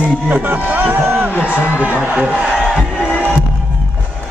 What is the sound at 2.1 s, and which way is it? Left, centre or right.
Speech, right.